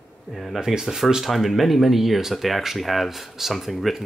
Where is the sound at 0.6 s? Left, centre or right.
Centre.